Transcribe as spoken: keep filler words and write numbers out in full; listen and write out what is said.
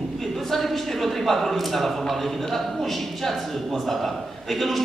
Păi s-a depășit de vreo trei patru ori limita la formaldehidă, dar bun, și ce ați constatat? Păi că nu știu.